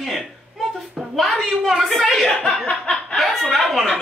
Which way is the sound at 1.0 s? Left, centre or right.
Centre.